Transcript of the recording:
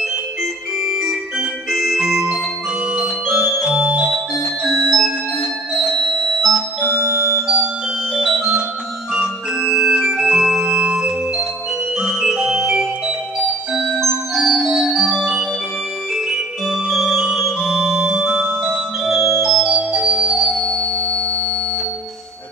(no speech)